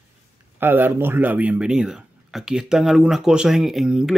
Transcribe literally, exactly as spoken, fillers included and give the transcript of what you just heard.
a darnos la bienvenida. Aquí están algunas cosas en, en inglés.